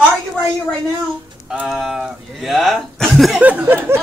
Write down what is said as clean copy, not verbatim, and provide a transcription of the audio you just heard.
Are you right here, right now? Yeah.